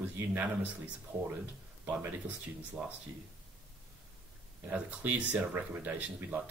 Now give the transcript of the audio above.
Was unanimously supported by medical students last year. It has a clear set of recommendations we'd like